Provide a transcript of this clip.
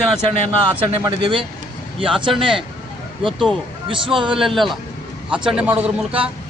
ದಿನಾಚರಣೆಯನ್ನು ಆಚರಣೆ ಮಾಡಿದ್ದೀವಿ. ಈ ಆಚರಣೆ ಇವತ್ತು ವಿಶ್ವದಲ್ಲೆಲ್ಲ ಆಚರಣೆ ಮಾಡೋದ್ರ ಮೂಲಕ.